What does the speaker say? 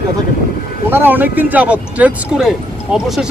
থাকে। ওনারা অনেকদিন যাবৎ ট্রেস করে অবশেষে।